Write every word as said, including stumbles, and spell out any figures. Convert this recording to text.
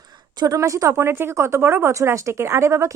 ছোট মাসি তপনের থেকে কত বড়, বছর আষ্টেকের। আরে বাবা।